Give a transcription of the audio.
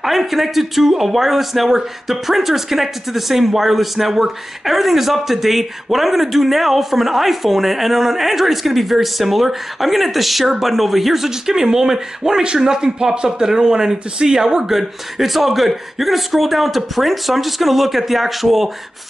I'm connected to a wireless network. The printer is connected to the same wireless network. Everything is up to date. What I'm going to do now from an iPhone, and on an Android, it's going to be very similar. I'm going to hit the share button over here. So just give me a moment. I want to make sure nothing pops up that I don't want any to see. Yeah, we're good. It's all good. You're going to scroll down to print. So I'm just going to look at the actual